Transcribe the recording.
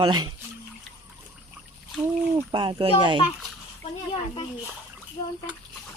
อะไร โอ้ปลาตัวใหญ่ โยนไป โยนไป